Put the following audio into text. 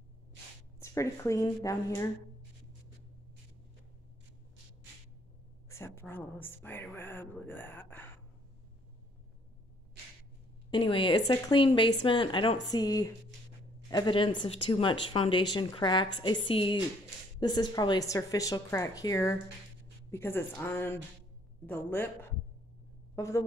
It's pretty clean down here, except for all those spider webs. Look at that. Anyway, it's a clean basement. I don't see evidence of too much foundation cracks. I see this is probably a superficial crack here because it's on the lip of the